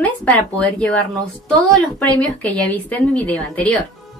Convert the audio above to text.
Para poder llevarnos todos los premios que ya viste en mi video anterior.